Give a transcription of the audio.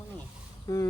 นี่